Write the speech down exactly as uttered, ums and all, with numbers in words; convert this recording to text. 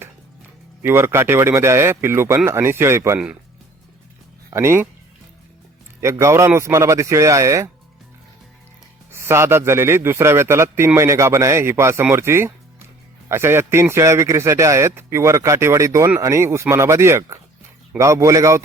Pure काठेवाडीमध्ये आहे पिल्लू पण आणि शेळी पण. आणि एक गावरान उस्मानाबादी शेळी आहे, सहा दात झालेली, दुसऱ्या वेताला तीन महिने गाभण आहे. ही पहा समोरची. अशा या तीन शेळ्या विक्रीसाठी आहेत. प्युअर काठेवाडी दोन आणि उस्मानाबाद एक. गाव बोलेगाव.